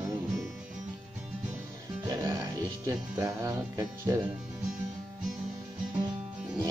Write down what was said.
Která ještě trál kačera.